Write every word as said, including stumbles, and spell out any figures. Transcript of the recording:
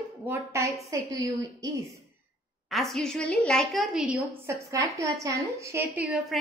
What I say to you is, as usually, like our video, subscribe to our channel, share to your friends.